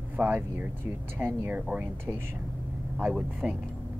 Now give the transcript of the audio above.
5-year to 10-year orientation, I would think.